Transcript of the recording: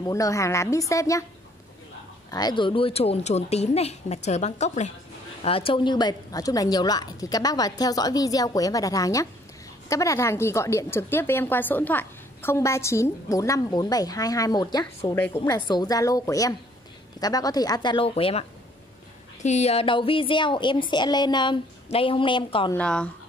4N hàng lá bít xếp nhá. Đấy, rồi đuôi trồn, trồn tím này, mặt trời Bangkok này, trâu như bệt, nói chung là nhiều loại. Thì các bác vào theo dõi video của em và đặt hàng nhé. Các bác đặt hàng thì gọi điện trực tiếp với em qua số điện thoại 039 4547 221 nhé. Số đấy cũng là số Zalo của em. Thì các bác có thể add Zalo của em ạ. Thì đầu video em sẽ lên đây, hôm nay em còn.